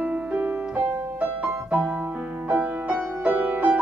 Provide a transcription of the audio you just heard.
(no speech)